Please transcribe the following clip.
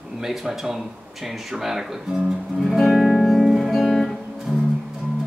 Makes my tone change dramatically.